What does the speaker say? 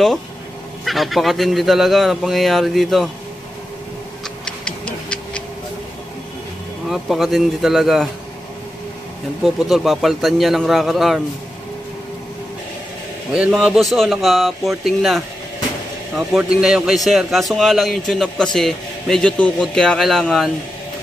Oh, napakatindi talaga ang pangyayari dito. Napakatindi talaga. Yan po, putol, papalitan niya ng rocker arm. O yan mga boss, oh, naka-porting na. Naka-porting na yung kay sir. Kaso nga lang yung tune up kasi medyo tukod, kaya kailangan